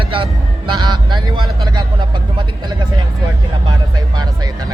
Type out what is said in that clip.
Naniwala talaga ako na pag dumating talaga sa'yo ang swerte na para sa'yo talaga.